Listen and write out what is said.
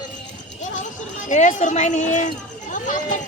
ए सुरमई नहीं है।